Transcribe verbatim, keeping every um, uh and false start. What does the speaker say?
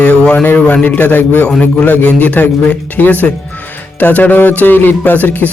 ওয়ানের বান্ডিলটা থাকবে, অনেকগুলা গেঞ্জি থাকবে, ঠিক আছে। তাছাড়া হচ্ছে ইলিট পাসের কিছু।